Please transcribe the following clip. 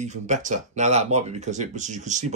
Even better. Now that might be because it was, you could see by